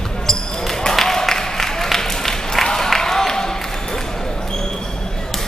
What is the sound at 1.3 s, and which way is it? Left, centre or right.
Applause, centre.